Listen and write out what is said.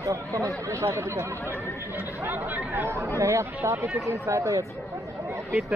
So, kommen, gehen weiter bitte. Daher, da bitte gehen weiter jetzt. Bitte.